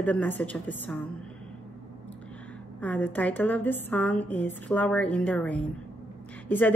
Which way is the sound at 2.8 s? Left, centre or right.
Centre.